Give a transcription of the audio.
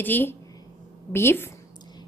Beef.